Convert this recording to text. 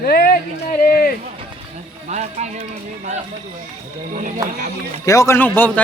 કેવો કનું ભાવ?